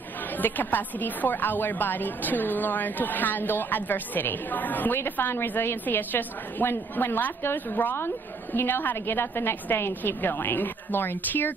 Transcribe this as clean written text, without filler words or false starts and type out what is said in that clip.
The capacity for our body to learn to handle adversity. We define resiliency as just when life goes wrong, you know how to get up the next day and keep going. Lauren Teer,